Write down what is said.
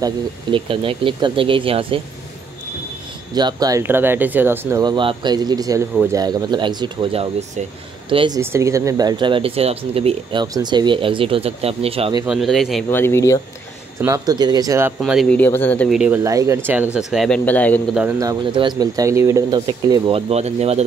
Click करना है। Click करते गए यहाँ से जो आपका ultra battery saver option होगा वो आपका इजीली डिसेबल हो जाएगा, मतलब एग्जिट हो जाओगे इससे। तो गाइस इस तरीके से अपने ultra battery saver option के भी ऑप्शन से भी एग्जिट हो सकता है अपने Xiaomi phone में। तो गाइस यहीं पर हमारी वीडियो समाप्त होती है। तो गाइस अगर आपको हमारी वीडियो पसंद है तो वीडियो को लाइक और चैनल को subscribe and bell icon को दबाना ना भूलें। तो गाइस मिलता है अगली वीडियो में, तब तक के लिए बहुत बहुत धन्यवाद।